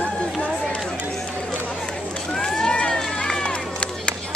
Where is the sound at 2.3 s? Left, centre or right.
Centre.